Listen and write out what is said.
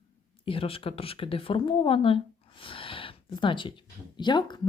Іграшка трошки деформована. Значить, як ми